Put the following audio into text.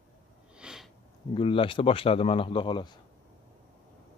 Gullashni boshladi mana, xudo xolasa.